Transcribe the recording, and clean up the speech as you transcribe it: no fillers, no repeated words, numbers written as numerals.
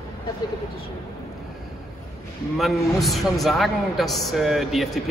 Herr Fricke, bitte schön. Man muss schon sagen, dass die FDP